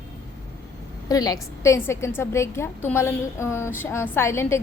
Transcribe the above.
Relax. 10 सेकंडचा break घ्या. तुम्हाला silent.